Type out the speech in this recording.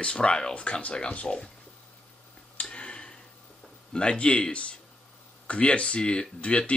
Исправил, в конце концов. Надеюсь, к версии